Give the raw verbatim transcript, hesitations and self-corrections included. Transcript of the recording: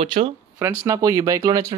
Friends, నాకు ఈ బైక్లో నచ్చిన.